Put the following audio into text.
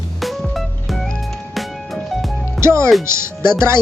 George, the dry.